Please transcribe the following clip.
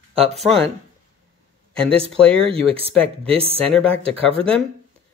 up front, and this player, you expect this center back to cover them.